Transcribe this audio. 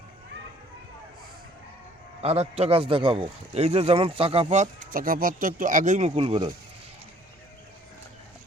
আর একটা গাছ দেখাবো। এই যে যেমন চাকাপাত, চাকাপাত তো একটু আগেই মুকুল বেরোয়।